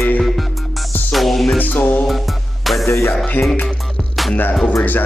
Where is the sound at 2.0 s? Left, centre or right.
Centre.